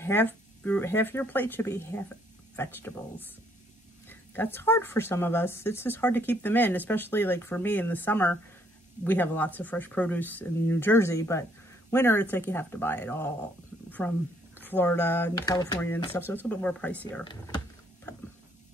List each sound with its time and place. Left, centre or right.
0.0 s speech: centre